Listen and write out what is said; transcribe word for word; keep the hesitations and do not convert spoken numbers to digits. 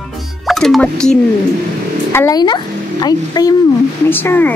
จะมากิน อะไรนะ ไอติม ไม่ใช่